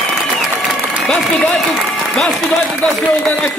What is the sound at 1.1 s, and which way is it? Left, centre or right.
Speech, centre.